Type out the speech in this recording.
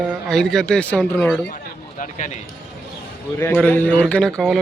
5కైతే ఇస్తా అంటున్నాడు. మరి ఎవరికైనా కావాలంటే.